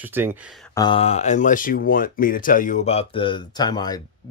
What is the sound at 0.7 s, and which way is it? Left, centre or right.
Speech, left.